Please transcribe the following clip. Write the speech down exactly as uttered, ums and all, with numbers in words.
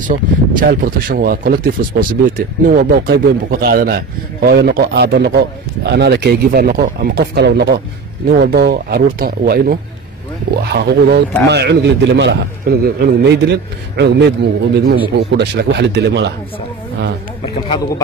Child protection waa collective responsibility. Nin walba qayb weyn buu ka qaadanaya. Hooyo noqo, aabba noqo, another caregiver noqo ama qof kale noqo, nin walba caruurta waa inuu xaquuqdooda. Ma cunug la dilay ma laha. Cunug cunug may dilin, cunug meyd meydmu ku dhashay, laakiin wax la dilay ma laha. Marka maxaad ugu?